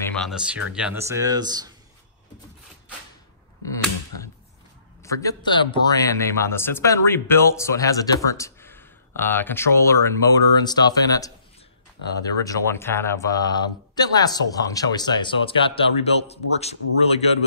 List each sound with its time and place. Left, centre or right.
0.1 s speech: centre
3.6 s a sound: centre
5.0 s a man's voice: centre
12.4 s a man's voice: centre